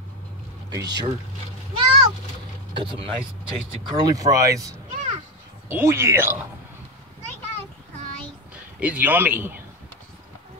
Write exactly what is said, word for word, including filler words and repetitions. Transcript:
Are you sure? No. Got some nice tasty curly fries. Yeah. Oh yeah. I got fries. It's yummy.